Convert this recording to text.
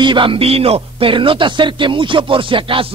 Bambino, pero no te acerques mucho por si acaso.